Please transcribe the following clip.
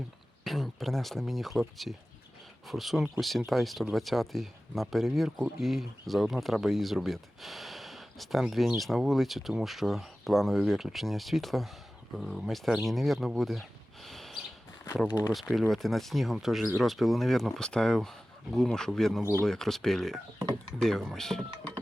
Принесли мені хлопці форсунку Сінтай 120 на перевірку, і заодно треба її зробити. Стенд виніс на вулицю, тому що планове виключення світла, в майстерні не видно буде. Пробував розпилювати над снігом, теж розпилу не видно, поставив гуму, щоб видно було, як розпилює. Дивимось.